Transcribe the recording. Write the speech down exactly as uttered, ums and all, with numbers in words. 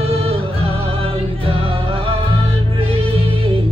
Our God reigns.